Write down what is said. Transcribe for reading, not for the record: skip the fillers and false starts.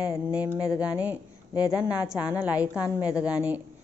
Name మీద కానీ లేదా నా ఛానల్ ఐకాన్ మీద కానీ.